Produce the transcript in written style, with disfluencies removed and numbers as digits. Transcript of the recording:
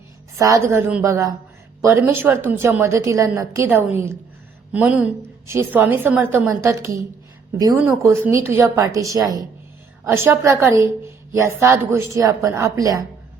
साद घालून बघा, परमेश्वर तुमच्या मदतीला नक्की धावून येईल. म्हणून श्री स्वामी समर्थ म्हणतात की भिवू नकोस, मी तुझ्या पाठीशी आहे. अशा प्रकारे या 7 गोष्टी आपण आपल्या.